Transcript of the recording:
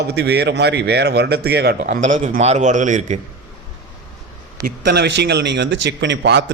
புத்தி வேறு மாதிரி வேறு வருடத்துக்கே காட்டும். அந்தளவுக்கு மாறுபாடுகள் இருக்குது. இத்தனை விஷயங்கள் நீங்கள் வந்து செக் பண்ணி பார்த்து.